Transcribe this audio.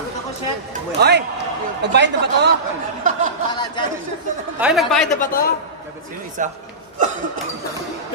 Ay! Nagbayad na ba to? Ay, nagbayad na ba to? Sino isa?